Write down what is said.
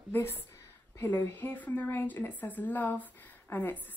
This pillow here from the range, and it says love, and it's